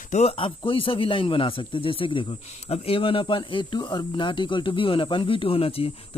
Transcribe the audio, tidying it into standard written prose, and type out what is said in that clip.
तो आप कोई सा भी लाइन बना सकते हो, जैसे कि देखो अब a1 upon a2 और not equal to b1 upon b2 होना चाहिए। तो।